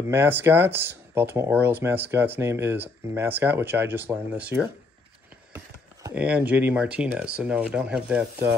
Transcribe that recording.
The mascots, Baltimore Orioles mascot's name is Mascot, which I just learned this year. And JD Martinez. So no, don't have that.